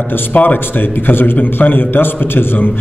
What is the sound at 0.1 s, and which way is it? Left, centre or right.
A man's voice, left.